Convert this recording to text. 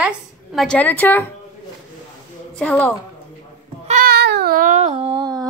Yes, my janitor. Say hello. Hello.